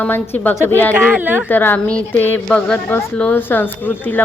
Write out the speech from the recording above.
मामांची बकरी आली होती, तर आम्ही इथे बघत बसलो संस्कृतीला.